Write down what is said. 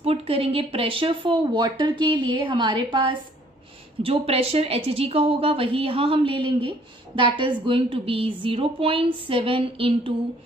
Put करेंगे pressure for water के लिए हमारे पास जो प्रेशर Hg का होगा वही यहां हम ले लेंगे, that is going to be 0.7 into.